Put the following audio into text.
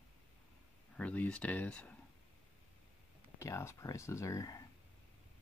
Or these days. Gas prices are